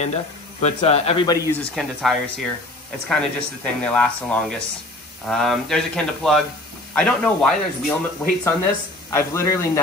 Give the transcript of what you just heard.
Kenda, but everybody uses Kenda tires here. It's kind of just the thing, they last the longest. There's a Kenda plug. I don't know why there's wheel weights on this. I've literally